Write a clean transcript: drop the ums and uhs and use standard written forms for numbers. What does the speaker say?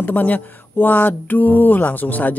Temannya. Waduh, langsung saja.